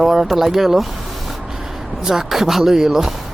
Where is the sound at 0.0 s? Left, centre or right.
Centre.